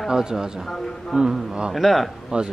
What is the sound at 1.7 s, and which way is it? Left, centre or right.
Speech, centre.